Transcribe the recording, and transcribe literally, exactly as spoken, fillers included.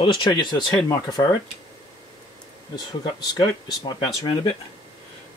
I'll just change it to the ten microfarad. Let's hook up the scope. This might bounce around a bit.